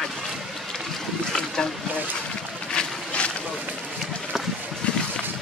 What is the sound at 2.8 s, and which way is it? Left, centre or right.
Boat, left.